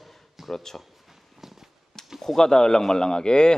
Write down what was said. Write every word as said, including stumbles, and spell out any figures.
그렇죠. 코가 닿을랑말랑하게.